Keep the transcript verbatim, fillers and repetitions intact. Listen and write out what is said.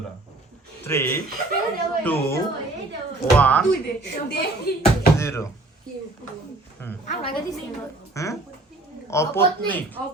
Three two one zero. হ্যাঁ, অপত্নিক।